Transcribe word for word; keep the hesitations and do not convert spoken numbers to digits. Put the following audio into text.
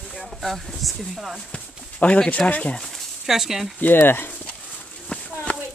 Oh, just kidding. Hold on. Oh, hey, look, a trash can. Trash can. Yeah.